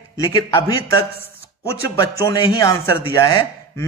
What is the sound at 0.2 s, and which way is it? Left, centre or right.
A man's voice, centre.